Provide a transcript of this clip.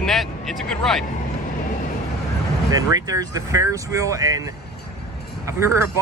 Than that, it's a good ride. Then right there's the Ferris wheel, and we were